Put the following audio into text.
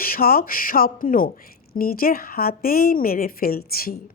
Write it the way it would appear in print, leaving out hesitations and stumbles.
শখ স্বপ্ন নিজের হাতেই মেরে ফেলছি।